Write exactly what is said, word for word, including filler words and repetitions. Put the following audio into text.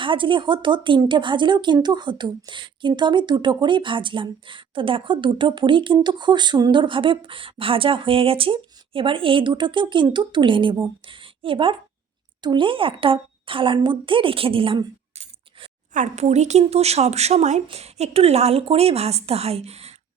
ভাজলে হতো, তিনটে ভাজলেও কিন্তু হতো, কিন্তু আমি দুটো করেই ভাজলাম। তো দেখো দুটো পুরি কিন্তু খুব সুন্দরভাবে ভাজা হয়ে গেছে। এবার এই দুটোকেও কিন্তু তুলে নেব। এবার তুলে একটা থালার মধ্যে রেখে দিলাম। আর পুরি কিন্তু সব সময় একটু লাল করেই ভাজতে হয়।